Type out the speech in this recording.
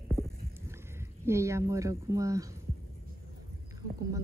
E aí, amor, alguma